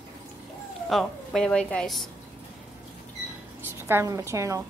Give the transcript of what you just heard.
Oh, by the way, guys, subscribe to my channel.